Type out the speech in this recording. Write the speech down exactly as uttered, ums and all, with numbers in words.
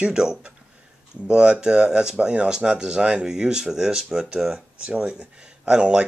Q-dope. But uh, that's about, you know, it's not designed to be used for this, but uh, it's the only, I don't like.